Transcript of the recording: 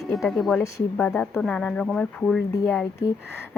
এটাকে বলে শিববাদা। তো নানান রকমের ফুল দিয়ে আর কি।